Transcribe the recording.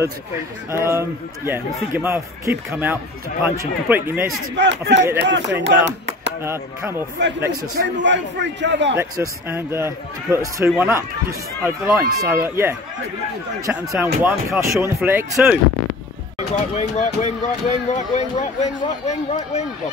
Yeah, I think it might have keeper come out to punch and completely missed. I think it hit that defender, come off Lexus, and to put us 2-1 up just over the line. So yeah, Chatham Town 1, Carshalton Athletic 2. Right wing, right wing, right wing, right wing, right wing, right wing, right wing.